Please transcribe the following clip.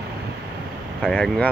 Khởi hành.